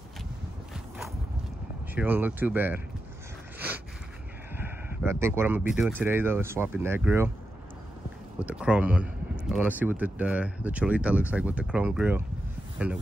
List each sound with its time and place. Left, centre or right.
2.0 s speech: centre
3.5 s a sound: centre
4.6 s speech: centre
8.4 s speech: centre